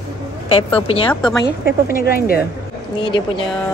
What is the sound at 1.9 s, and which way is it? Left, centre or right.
Speech, left.